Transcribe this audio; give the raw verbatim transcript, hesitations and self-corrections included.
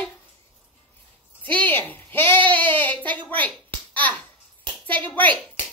Ten. Hey, take a break. Ah, take a break.